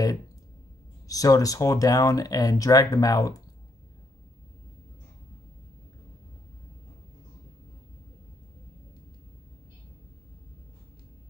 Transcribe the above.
So just hold down and drag them out.